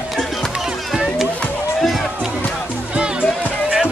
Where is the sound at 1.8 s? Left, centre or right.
Centre.